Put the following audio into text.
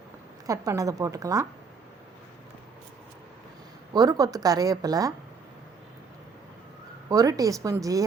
Cut பண்ணதை போட்டுக்கலாம். ஒரு கொத்து கறிவேப்பிலை, 1 டீஸ்பூன்.